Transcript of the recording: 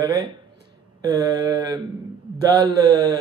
Dal